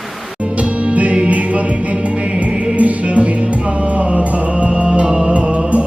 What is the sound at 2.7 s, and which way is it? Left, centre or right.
Music, right.